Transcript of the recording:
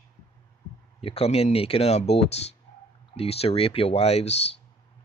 You come here naked on a boat. They used to rape your wives.